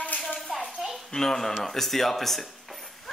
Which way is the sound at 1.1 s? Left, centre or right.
Centre.